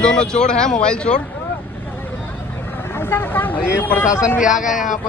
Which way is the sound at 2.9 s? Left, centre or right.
Left.